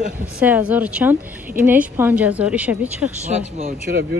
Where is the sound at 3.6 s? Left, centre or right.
Right.